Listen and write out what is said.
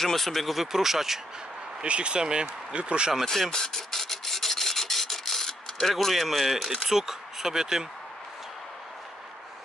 Możemy sobie go wypruszać, jeśli chcemy, wypruszamy tym. Regulujemy cuk sobie tym.